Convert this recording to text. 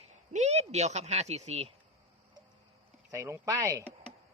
นิดเดียวครับ5 ซีซี ใส่ลงไป